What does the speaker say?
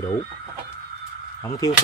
Đủ, không thiếu.